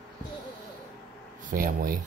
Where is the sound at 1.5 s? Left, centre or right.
Right.